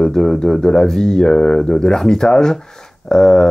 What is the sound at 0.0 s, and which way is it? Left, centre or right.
Speech, centre.